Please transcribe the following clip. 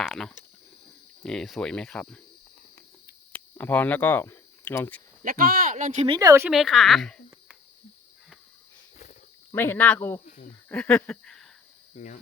เนาะ นี่สวยไหมครับ อภรแล้วก็ลอง แล้วก็ลองชิมให้ดูใช่ไหมคะ ไม่เห็นหน้ากู อย่างเงี้ย